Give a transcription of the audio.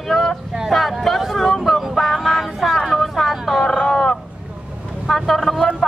Dados lumbung pangan sak Nusantara. Matur nuwun.